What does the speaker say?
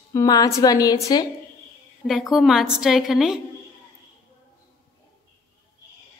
মাছ বানিয়েছে, দেখো মাছটা এখানে।